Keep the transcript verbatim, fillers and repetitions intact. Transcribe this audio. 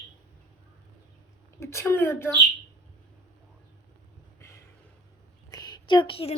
Uçamıyordu. Çok şirin.